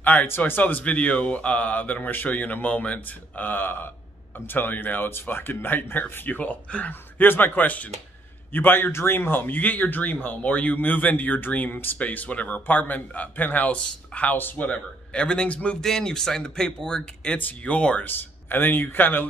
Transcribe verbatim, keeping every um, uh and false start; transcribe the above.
All right, so I saw this video uh, that I'm gonna show you in a moment. Uh, I'm telling you now, it's fucking nightmare fuel. Here's my question. You buy your dream home, you get your dream home, or you move into your dream space, whatever, apartment, uh, penthouse, house, whatever. Everything's moved in, you've signed the paperwork, it's yours. And then you kind of,